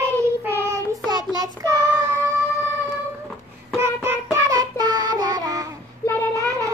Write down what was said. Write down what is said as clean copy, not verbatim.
Ready, Freddy, set, let's go! La da da da da da da, la da da da.